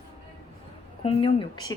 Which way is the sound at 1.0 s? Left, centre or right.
Centre.